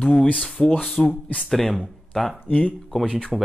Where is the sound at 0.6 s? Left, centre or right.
Centre.